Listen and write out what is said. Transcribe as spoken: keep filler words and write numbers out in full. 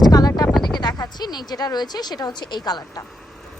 কালারটা আপনাদেরকে দেখাচ্ছি। নেক্সট যেটা রয়েছে সেটা হচ্ছে এই কালারটা।